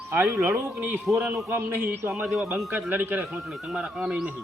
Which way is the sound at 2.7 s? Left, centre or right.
Right.